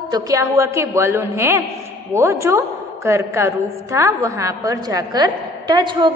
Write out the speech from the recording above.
तो क्या हुआ कि बलून है वो जो घर का रूफ था वहां पर जाकर टच हो।